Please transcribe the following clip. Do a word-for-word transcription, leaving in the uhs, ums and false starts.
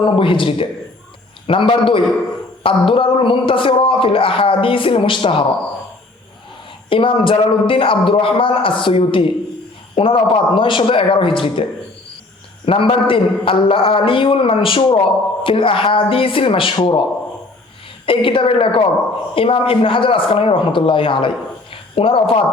হিজরিতে। Number দুই, আদ-দুরারুল মুনতাসিরা feel আহাদিসিল মুশতাহারা, ইমাম Jalaluddin Abdur Rahman আস-সুয়ুতি, ওনার ওফাত নয়শত এগারো হিজরিতে। নাম্বার তিন, আল্লাহ আলিউল মানশুরা ফিল আহাদিসিল মাশহুরা, এই কিতাবের লেখক ইমাম ইবনে হাজার আসকালানি রহমতুল্লাহ আলাই, ওনার ওফাত।